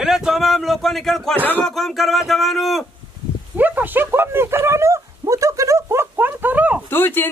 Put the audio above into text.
એટલે ચોમામ લોકો નીકળ ખોટામાં કામ કરવા જવાનું. એ કશું કોમ નહીં કરવાનું, હું તો કીધું કોક કોમ કરો. તું.